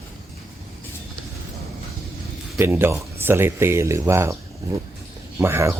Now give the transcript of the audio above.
เป็นดอกสเลเตหรือว่า มหา